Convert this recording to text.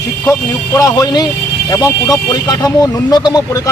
শিক্ষক নিয়োগ করা হয়নি এবং কোনো পরিকাঠামো, ন্যূনতম পরিকাঠামো।